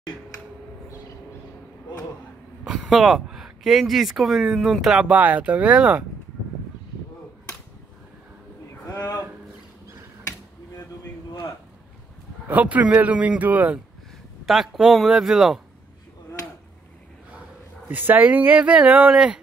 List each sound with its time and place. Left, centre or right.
2.6 s speech: centre
5.1 s speech: centre
8.8 s a sound: left
12.4 s a man's voice: centre
14.4 s speech: centre
17.8 s speech: right